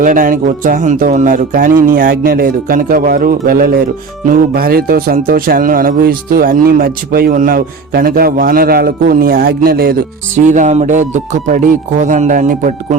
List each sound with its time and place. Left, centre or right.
0.0 s speech: right